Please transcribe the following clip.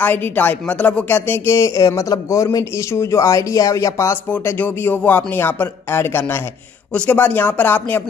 ID type, मतलब वो कहते हैं कि मतलब गवर्नमेंट इशू जो आईडी है या पासपोर्ट है जो भी हो वो आपने यहाँ पर ऐड करना है। उसके बाद यहाँ पर आपने अपना